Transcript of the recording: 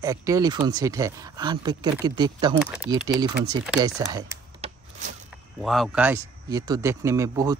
एक telephone set है। Unpack करके देखता हूँ ये टेलीफोन सेट कैसा है। वाह गाइस, ये तो देखने में बहुत।